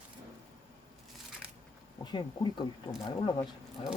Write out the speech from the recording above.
요새 구리값이 또 많이 올라가서 많이.